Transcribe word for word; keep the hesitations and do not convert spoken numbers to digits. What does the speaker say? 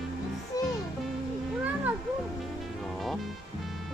Trzy. I mama gubi. No.